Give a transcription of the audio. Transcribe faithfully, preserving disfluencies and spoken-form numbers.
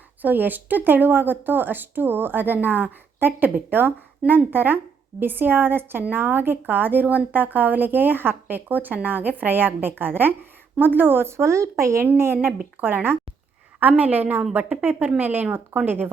So ಎಷ್ಟು ತೆಳುವಾಗುತ್ತೋ ಅಷ್ಟು ಅದನ್ನು ತಟ್ಟಿಬಿಟ್ಟು ನಂತರ ಬಿಸಿಯಾದ ಚೆನ್ನಾಗಿ ಕಾದಿರುವಂಥ ಕಾವಲಿಗೆ ಹಾಕಬೇಕು. ಚೆನ್ನಾಗಿ ಫ್ರೈ ಆಗಬೇಕಾದ್ರೆ ಮೊದಲು ಸ್ವಲ್ಪ ಎಣ್ಣೆಯನ್ನು ಬಿಟ್ಕೊಳ್ಳೋಣ. ಆಮೇಲೆ ನಾವು ಬಟರ್ ಪೇಪರ್ ಮೇಲೆ ಏನು ಒತ್ಕೊಂಡಿದ್ದೀವೋ.